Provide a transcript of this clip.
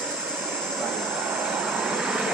(no speech)